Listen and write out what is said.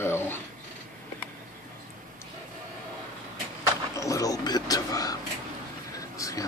A little bit of a